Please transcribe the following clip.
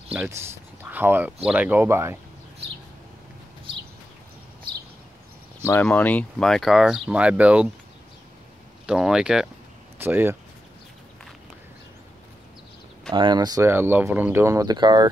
That's what I go by. My money, my car, my build. Don't like it? See ya. I love what I'm doing with the car.